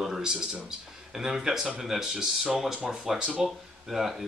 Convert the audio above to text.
Rotary systems. And then we've got something that's just so much more flexible that